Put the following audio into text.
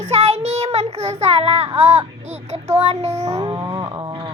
ใช่นี่มันคือสาระออีกตัวหนึ่ง อ๋ออ๋อ